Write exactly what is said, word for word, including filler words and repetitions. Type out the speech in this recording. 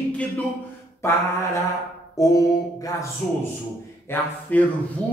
Líquido para o gasoso. É a fervura.